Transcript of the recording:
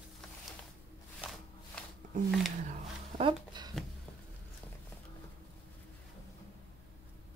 Alors, hop.